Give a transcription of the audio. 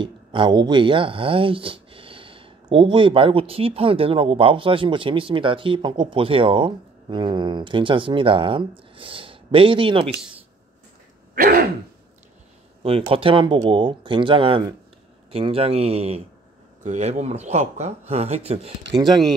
아, OVA야? 아이, OVA 말고 TV판을 내놓으라고. 마법사 신부 재밌습니다. TV판 꼭 보세요. 괜찮습니다. 메이드 인 어비스. 겉에만 보고 굉장히 그 앨범을 후카후카? 하여튼 굉장히.